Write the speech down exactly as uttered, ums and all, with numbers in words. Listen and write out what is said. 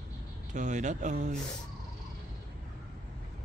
Trời đất ơi.